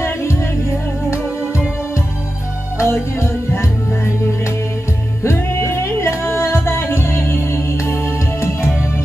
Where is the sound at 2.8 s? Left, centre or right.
Left.